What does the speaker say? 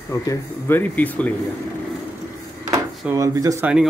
Okay, very peaceful area. So I'll be just signing